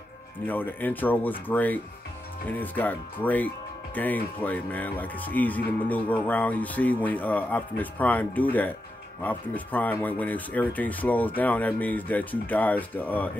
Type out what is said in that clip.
You know, the intro was great, and it's got great gameplay, man. Like, it's easy to maneuver around. You see when Optimus Prime do that, Optimus Prime, when everything slows down, that means that you dodge the